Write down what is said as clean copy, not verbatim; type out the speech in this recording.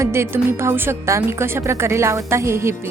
मध्ये तुम्ही पाहू शकता मी कशा प्रकारे लावत आहे हे पीठ.